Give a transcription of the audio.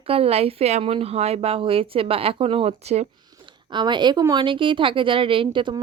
কার লাইফে এমন হয় বা হয়েছে বা এখনও হচ্ছে? আমার এরকম অনেকেই থাকে যারা রেন্টে তোমরা।